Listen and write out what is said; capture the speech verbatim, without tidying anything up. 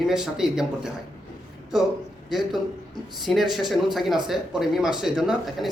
মিমের সাথে ইদগাম করতে হয়। তো যেহেতু সিনের শেষে নুন সাকিন আছে, পরে মিম আসছে, এজন্য এখানে।